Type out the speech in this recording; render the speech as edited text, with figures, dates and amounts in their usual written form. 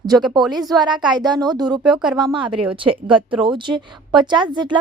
જો કે પોલીસ દ્વારા કાયદાનો દુરુપયોગ કરવામાં આવી રહ્યો છે. ગત રોજ 50 જેટલા